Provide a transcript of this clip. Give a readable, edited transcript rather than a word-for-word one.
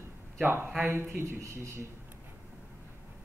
叫 Hi Teach CC。